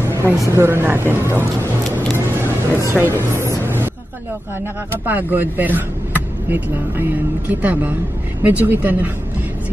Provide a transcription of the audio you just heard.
Try siguro natin to. Let's try this. Nakakaloka, nakakapagod, pero wait lang, ayan. Kita ba? Medyo kita na.